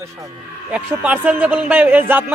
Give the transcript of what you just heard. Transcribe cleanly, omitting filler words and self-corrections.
100% যে বলেন ভাই, এর জাত।